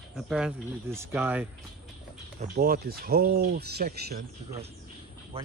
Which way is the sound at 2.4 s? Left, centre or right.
Right.